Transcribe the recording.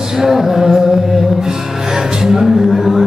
Smiles.